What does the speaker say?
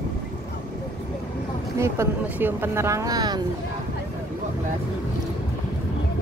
Ini Museum Penerangan.